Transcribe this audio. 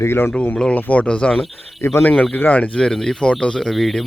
1 kilometre പോകുമ്പോഴുള്ള ഫോട്ടോസാണ് ഇപ്പം നിങ്ങൾക്ക് കാണിച്ചു തരുന്നത്. ഈ ഫോട്ടോസ് വീഡിയോ.